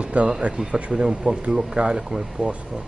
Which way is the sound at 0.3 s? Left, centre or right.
Right.